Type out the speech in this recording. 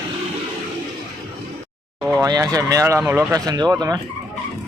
તો અહીંયા છે મેળાનું લોકેશન, જુઓ તમે.